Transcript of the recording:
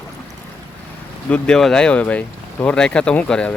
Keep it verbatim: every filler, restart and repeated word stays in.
દૂધ દેવા જાય હવે ભાઈ, ઢોર રાખ્યા તો શું કરે હવે?